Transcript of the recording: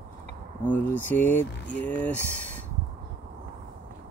What is it? Yes.